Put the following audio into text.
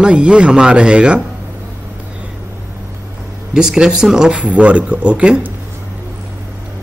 ये हमारा रहेगा description of work, okay.